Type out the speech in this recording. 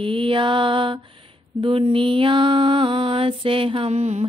किया, दुनिया से हम।